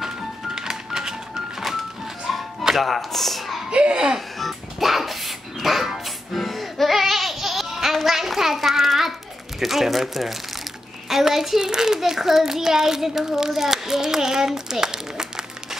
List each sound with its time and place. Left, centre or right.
0.6 s music: centre
3.7 s a child's voice: centre
4.4 s music: centre
9.6 s a child's voice: centre